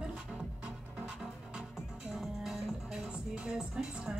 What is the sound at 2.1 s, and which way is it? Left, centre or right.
Music, centre.